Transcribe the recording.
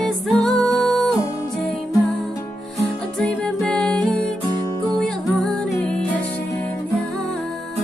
ဆုံးချိန်မှာ အတိတ်ပဲမေကိုရလွန်နေရရှင်များ။